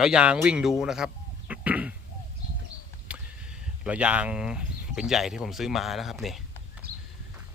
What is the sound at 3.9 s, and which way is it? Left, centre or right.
Speech, centre.